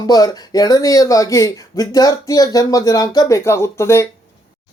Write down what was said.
Number, ಎರಡನೆಯದಾಗಿ ವಿದ್ಯಾರ್ಥಿಯ ಜನ್ಮ ದಿನಾಂಕ ಬೇಕಾಗುತ್ತದೆ.